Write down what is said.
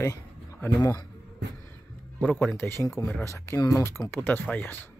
Ok, ánimo. Puro 45, mi raza. Aquí no andamos con putas fallas.